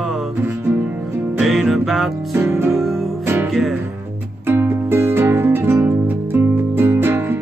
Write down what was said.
Ain't about to forget.